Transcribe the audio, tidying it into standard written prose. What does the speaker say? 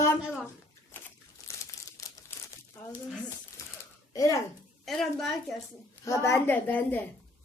Devam. Ağzını. Eren. Eren dayak yersin. Ha, ben de.